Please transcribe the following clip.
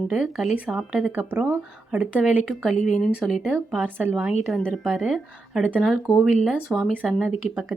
களி சாப்பிட்டதுக்கப்புறம் அடுத்த வேளைக்கும் களி வேணும்னு சொல்லிட்டு பார்சல் வாங்கிட்டு வந்திருப்பார். அடுத்த நாள் கோவிலில் சுவாமி சன்னதிக்கு பக்கத்தில்.